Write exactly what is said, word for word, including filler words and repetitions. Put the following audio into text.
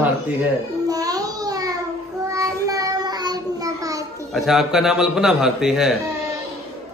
भारती है? नहीं, हमको नाम अल्पना भारती। अच्छा, आपका नाम अल्पना भारती है।